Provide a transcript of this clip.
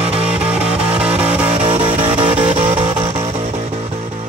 (no speech)